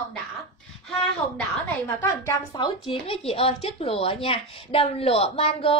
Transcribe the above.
Hồng đỏ. Hoa hồng đỏ này mà có 169 mấy chị ơi, chất lụa nha. Đầm lụa mango.